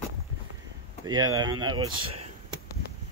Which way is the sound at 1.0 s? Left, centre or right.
Centre.